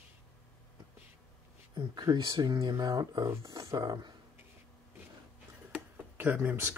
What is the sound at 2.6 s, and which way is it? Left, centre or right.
Speech, right.